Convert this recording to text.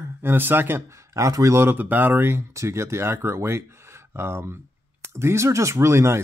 In a second, after we load up the battery to get the accurate weight. These are just really nice.